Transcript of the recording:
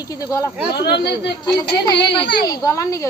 কি যে গলা কি গলার নিকে।